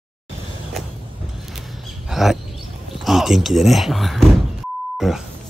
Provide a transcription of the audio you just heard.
はい、いい天気でね。うん。